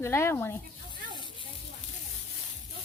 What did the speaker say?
อยู่แล้วมื้อนี้